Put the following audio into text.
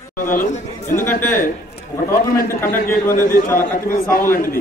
ఎందుకంటే ఒక tournament conduct చేయడం అనేది చాలా కత్తి మీద సాము లాంటిది.